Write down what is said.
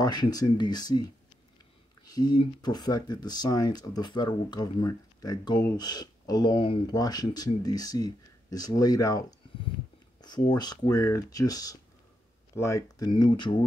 Washington, D.C. He perfected the science of the federal government that goes along Washington, D.C. is laid out four square, just like the New Jerusalem.